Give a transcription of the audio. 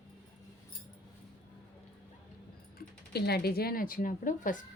ఇలా డిజైన్ వచ్చినప్పుడు ఫస్ట్.